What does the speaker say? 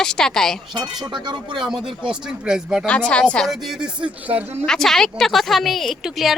টাকায়। 700 টাকার উপরে আমাদের costing price, but আমরা অফারে দিয়ে দিচ্ছি, তার জন্য। আচ্ছা, আরেকটা কথা আমি একটু ক্লিয়ার।